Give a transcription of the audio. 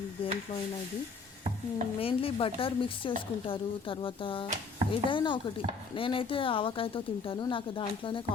దేంట్లో అయినా ఇది mainly butter mix చేసుకుంటారు. తర్వాత ఏదైనా ఒకటి, నేనైతే ఆవకాయతో తింటాను, నాకు దాంట్లోనే.